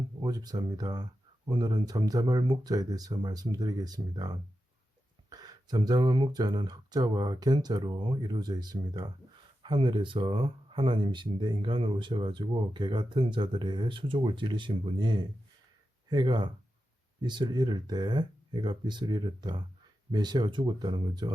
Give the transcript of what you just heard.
오집사입니다. 오늘은 잠잠할 묵자에 대해서 말씀드리겠습니다. 잠잠할 묵자는 흑자와 견자로 이루어져 있습니다. 하늘에서 하나님이신데 인간으로 오셔가지고 개 같은 자들의 수족을 찔리신 분이 해가 빛을 잃을 때 해가 빛을 잃었다. 메시아가 죽었다는 거죠.